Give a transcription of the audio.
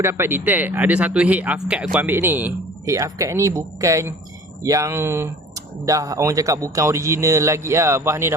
Dapat detect ada satu head half cut aku ambil ni. Head half cut ni bukan yang dah orang cakap bukan original lagi lah. Valve ni dah.